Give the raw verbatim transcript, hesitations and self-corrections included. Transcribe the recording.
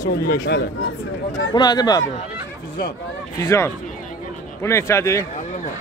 on beş. Bəli. Bu nədir bə bu? Fizan. Fizan. Bu neçədir? əlli manat.